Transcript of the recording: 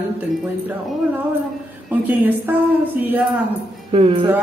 Te encuentra, hola, hola, ¿con quién estás? Y ya. Se va.